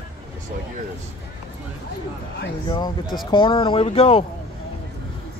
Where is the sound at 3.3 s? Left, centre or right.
Left.